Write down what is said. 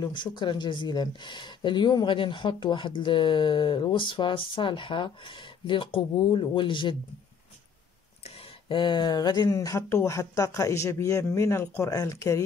لهم شكرا جزيلا. اليوم غادي نحط واحد الوصفة الصالحة للقبول والجذب. غادي نحطوا واحد الطاقة إيجابية من القرآن الكريم.